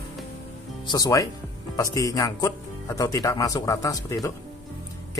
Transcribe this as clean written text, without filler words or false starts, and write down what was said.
Sesuai, pasti nyangkut atau tidak masuk rata seperti itu. Oke.